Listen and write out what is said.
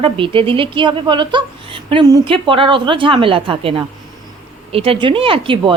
বেটে দিলে কী হবে বলো তো, মানে মুখে পড়ার অতটা ঝামেলা থাকে না, এটার জন্যই আর কি।